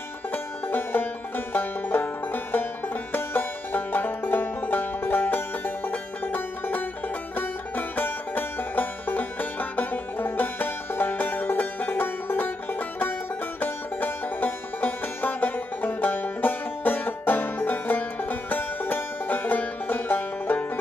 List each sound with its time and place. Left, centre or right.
0.3 s music: left
13.6 s music: left